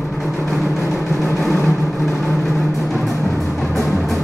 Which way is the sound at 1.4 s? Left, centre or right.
Centre.